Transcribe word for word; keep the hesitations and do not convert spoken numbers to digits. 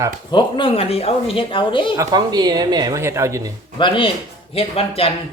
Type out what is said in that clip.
หกหนึ่งอันนี้เอานี่เฮ็ดเอาเด้ เอาของดีนะแม่มาเฮ็ดเอาอยู่นี่ วันนี้เฮ็ดวันจันทร์